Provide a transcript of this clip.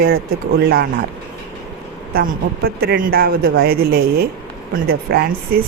துயரத்துக்கு உள்ளானார். தம் 32வது வயதிலேயே புனித பிரான்சிஸ்.